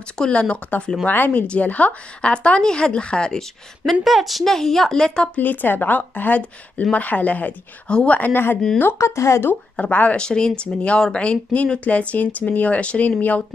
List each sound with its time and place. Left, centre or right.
0.2 s a woman's voice: centre
5.4 s a woman's voice: left
8.2 s a woman's voice: left
8.9 s speech: left
9.8 s speech: left